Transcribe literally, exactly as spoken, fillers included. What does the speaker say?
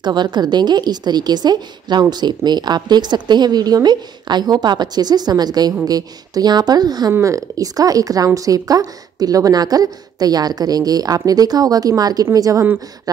Cover कर देंगे इस तरीके से राउंड शेप में। आप देख सकते हैं वीडियो में, I hope आप अच्छे से समझ गए होंगे। तो यहाँ पर हम इसका एक राउंड शेप का पिल्लो बनाकर तैयार करेंगे। आपने देखा होगा कि मार्केट में जब हम